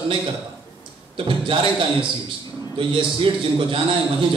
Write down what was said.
नहीं करता। तो फिर जा रहे हैं कहाँ ये सीट्स? तो ये सीट जिनको जाना है वहीं।